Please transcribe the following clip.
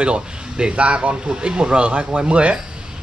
Rồi để ra con thụt X1R 2020 ấy.